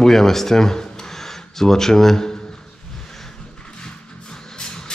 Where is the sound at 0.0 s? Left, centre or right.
Centre.